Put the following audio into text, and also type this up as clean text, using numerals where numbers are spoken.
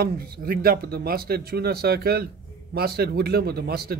Rigged up with the mustard tuna circle, mustard woodlam with the mustard